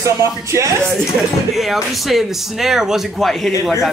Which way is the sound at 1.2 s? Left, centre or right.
Centre.